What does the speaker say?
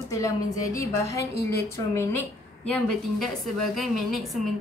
Telah menjadi bahan elektromagnet yang bertindak sebagai magnet sementara.